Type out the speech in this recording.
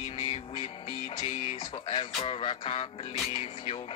Knew we'd be G's forever. I can't believe you're.